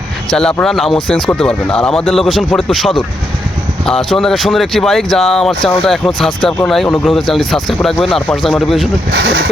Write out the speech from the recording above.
চাইলে আপনারা নামও চেঞ্জ করতে পারবেন। আর আমাদের লোকেশন ফরিদপুর সদর। আর চলুন দেখা সুন্দর একটি বাইক। যা আমার চ্যানেলটা এখনও সাবস্ক্রাইব করে নাই, অনুগ্রহ করে চ্যানেলটি সাবস্ক্রাইব করে রাখবেন আর পাশে নোটিফিকেশন।